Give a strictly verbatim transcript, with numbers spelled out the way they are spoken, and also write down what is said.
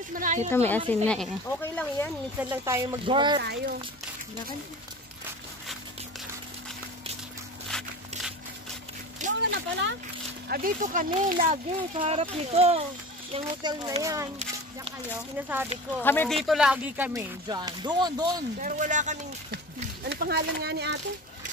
Dito may asin na eh. Okay lang yan. Minsan lang tayo mag tayo. Lakad. Nauna na pala. Ah, dito kami lagi sa harap nito. Yung hotel na yan. Diyan kayo. Sinasabi ko. Kami dito lagi kami. Diyan. Doon, doon. Pero wala kaming... Ano pangalan nga ni ate?